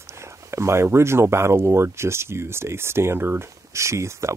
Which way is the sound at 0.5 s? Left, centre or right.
Right.